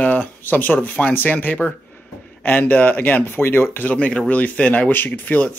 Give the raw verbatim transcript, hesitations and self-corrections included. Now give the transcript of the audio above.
Uh, some sort of fine sandpaper. And uh, again, before you do it, because it'll make it a really thin, I wish you could feel it.